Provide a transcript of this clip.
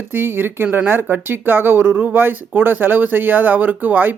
இருக்கின்றனர். கட்சிக்காக ஒரு ரூபாய் கூட செலவு செய்யாத அவருக்கு வாய்ப்பு.